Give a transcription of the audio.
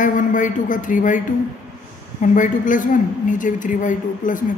1/2 का 3/2, 1/2 प्लस 1, नीचे भी 3/2 प्लस में।